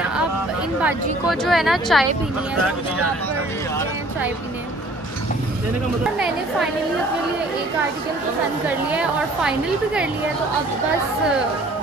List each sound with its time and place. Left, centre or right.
1.4 s a woman's voice: centre
6.1 s a woman's voice: centre
8.6 s a woman's voice: centre